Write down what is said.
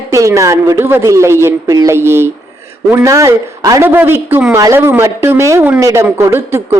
நான் விடுவதில்லை என் பிள்ளையே. உன்னால் அனுபவிக்கும் அளவு மட்டுமே உன்னிடம் கொடுத்து.